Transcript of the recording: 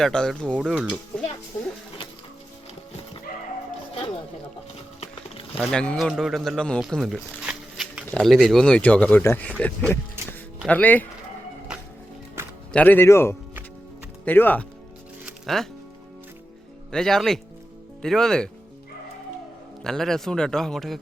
കേട്ടോ, അതെടുത്ത് ഓടുകയുള്ളൂ. ചാർലി അങ്ങ് കൊണ്ടുപോയിട്ട് എന്തെല്ലാം നോക്കുന്നുണ്ട്. ചാർലി തരുമോന്ന് ചോദിച്ചു നോക്കാം പോട്ടെ. ചാർലി, ചാർലി തരുവോ? തരുവാ? ഏ അതെ ചാർലി തരുവോ? അത് നല്ല രസമുണ്ട് കേട്ടോ അങ്ങോട്ടൊക്കെ.